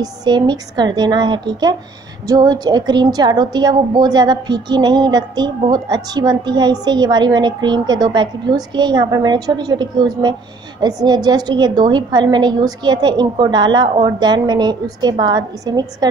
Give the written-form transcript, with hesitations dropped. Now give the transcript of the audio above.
इससे मिक्स कर देना है, ठीक है। जो क्रीम चाट होती है वो बहुत ज़्यादा फीकी नहीं लगती, बहुत अच्छी बनती है इससे। ये वाली मैंने क्रीम के 2 पैकेट यूज़ किए। यहाँ पर मैंने छोटे छोटे क्यूब्स में जस्ट ये 2 ही फल मैंने यूज़ किए थे, इनको डाला और then मैंने उसके बाद इसे मिक्स कर।